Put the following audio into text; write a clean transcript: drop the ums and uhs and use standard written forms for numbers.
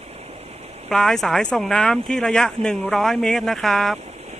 ปลายสายส่งน้ำที่ระยะ 100 เมตรนะครับ